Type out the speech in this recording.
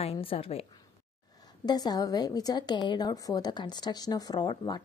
Line survey. The survey which are carried out for the construction of road, water